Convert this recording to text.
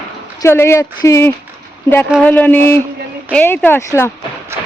চলে যাচ্ছি, দেখা হলো নি। এই তো আসলাম।